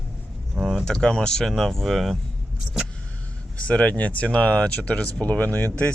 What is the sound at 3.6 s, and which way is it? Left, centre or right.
Speech, left.